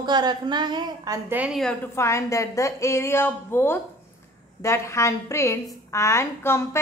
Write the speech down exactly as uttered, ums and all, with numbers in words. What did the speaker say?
का रखना है and then you have to find that the area of both that handprints and compare.